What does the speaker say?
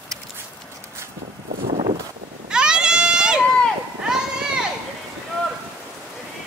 Eddie! Eddie!